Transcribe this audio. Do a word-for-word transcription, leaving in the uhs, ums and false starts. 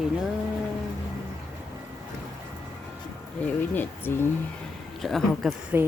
Nữa để uống nhẹ gì cho học cà phê.